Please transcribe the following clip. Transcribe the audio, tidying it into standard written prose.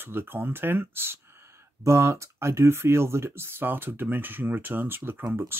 to the contents, but I do feel that it's the start of diminishing returns for the Chromebook.